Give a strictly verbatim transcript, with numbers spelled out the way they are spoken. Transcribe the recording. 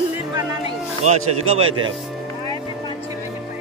मंदिर बना नहीं। ओ अच्छा अच्छा, कब आए थे आप? आए थे पाँच छः महीने।